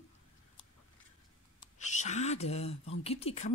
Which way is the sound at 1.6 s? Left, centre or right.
Centre.